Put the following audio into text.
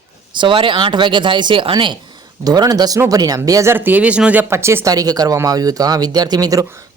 સવારે 8 વાગે થાય છે અને ધોરણ 10નું પરિણામ 2023નું જે 25 તારીખે કરવામાં આવ્યું હતું. હા વિદ્યાર્થી મિત્રો.